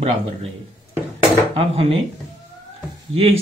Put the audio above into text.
बराबर रहे। अब हमें ये।